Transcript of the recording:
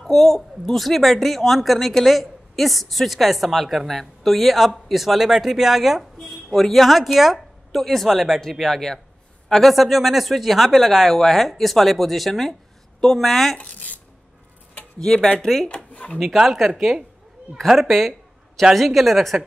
को दूसरी battery on करने के लिए इस स्विच का इस्तेमाल करना है। तो ये अब इस वाले बैटरी पे आ गया और यहाँ किया तो इस वाले बैटरी पे आ गया। अगर समझो मैंने स्विच यहाँ पे लगाया हुआ है इस वाले पोजीशन में, तो मैं ये बैटरी निकाल करके घर पे चार्जिंग के लिए रख सकता।